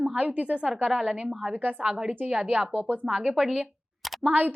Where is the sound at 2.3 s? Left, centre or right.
Right.